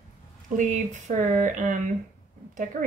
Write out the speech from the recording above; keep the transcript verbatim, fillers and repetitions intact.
Leave for um, decoration.